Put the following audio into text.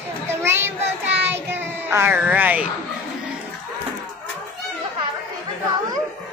The rainbow tiger. All right. Do you have a favorite color?